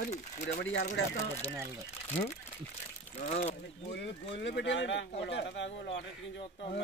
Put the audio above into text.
గోళ్ళు పెట్టాలి.